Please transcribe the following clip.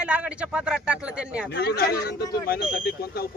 आघाडीच्या पदरात टाकलं त्यांनी आता. निवडून आल्यानंतर तुम्ही महिलांसाठी कोणता?